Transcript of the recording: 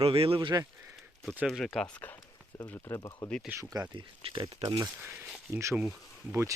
Ровили вже, то це вже казка. Це вже треба ходити шукати. Чекайте, там на іншому боці.